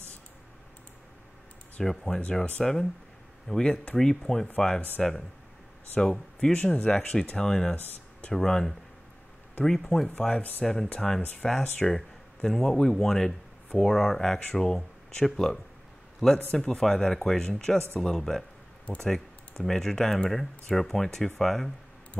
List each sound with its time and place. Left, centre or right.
1.8 s speech: centre
5.9 s speech: centre
10.1 s speech: centre
10.6 s speech: centre